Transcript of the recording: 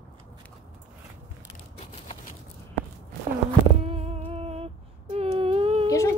Jos on.